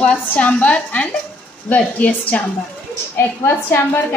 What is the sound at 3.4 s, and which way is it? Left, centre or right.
Speech, left.